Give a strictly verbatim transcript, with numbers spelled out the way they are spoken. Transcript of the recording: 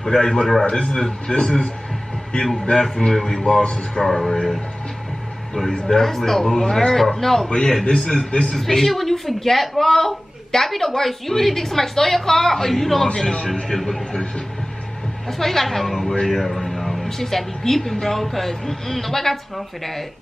Look how he's looking around. This is this is he definitely lost his car right here. So he's definitely losing his car. No. But yeah, this is this is especially when you forget, bro. That'd be the worst. You really think somebody stole your car or yeah, you don't even know. Shit. This kid looking for shit. That's why you gotta have. I don't know where you at right now. Shit that be beeping, bro, cause mm-mm, nobody got time for that.